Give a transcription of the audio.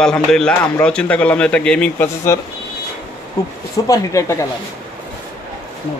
আলহামদুলিল্লাহ। আমরাও চিন্তা করলাম এটা গেমিং প্রসেসর, খুব সুপার হিট একটা কালার।